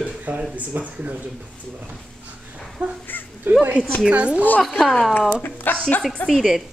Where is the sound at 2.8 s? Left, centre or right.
Right.